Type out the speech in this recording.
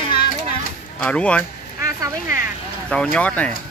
À đúng rồi. À, xào với hà. Rau nhót này.